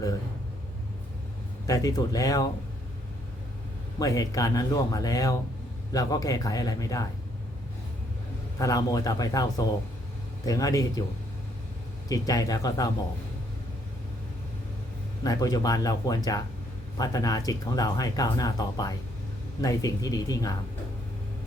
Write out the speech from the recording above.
เลย แต่ที่สุดแล้ว เมื่อเหตุการณ์นั้นล่วงมาแล้ว เราก็แก้ไขอะไรไม่ได้ ถ้าเราโมแต่ไปเศร้าโศกถึงอดีตอยู่ จิตใจเราก็เศร้าหมอง ในปัจจุบันเราควรจะพัฒนาจิตของเราให้ก้าวหน้าต่อไป ในสิ่งที่ดีที่งาม